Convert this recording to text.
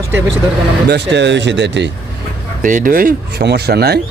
10 টাকা বেশি দরকার। 10 টাকা বেশি দেয়। তো এইটাই সমস্যা নাই।